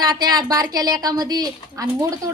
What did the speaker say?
राहत्यात बारक्या लेकामध्ये आणि मोडतोड.